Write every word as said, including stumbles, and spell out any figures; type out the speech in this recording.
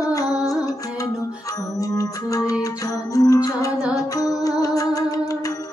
কেন আনছো এ চঞ্চলতা?